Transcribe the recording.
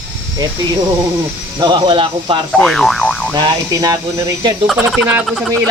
Ito yung nawawala kong parcel na itinago ni Richard. Doon pala tinago sa may